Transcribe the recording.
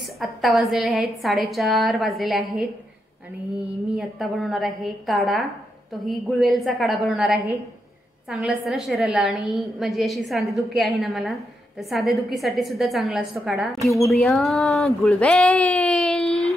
आत्ता वाजलेले आहेत 4:30 वाजलेले आहेत आणि मी आत्ता बनवणार आहे काढा. तोही गुळवेलचा काढा बनवणार आहे. चांगला असतं ना शरीराला आणि माझी अशी सांधेदुखी आहे ना मला, तर सांधेदुखीसाठी सुद्धा चांगला असतो काढा. की उडूया गुळवेल.